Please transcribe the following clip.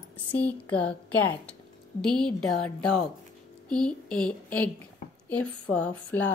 C cat, D dog, E a egg, F flower.